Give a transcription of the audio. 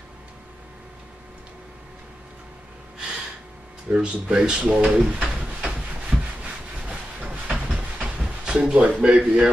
There's the baseline. Seems like maybe